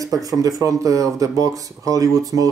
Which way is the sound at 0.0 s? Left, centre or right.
Right.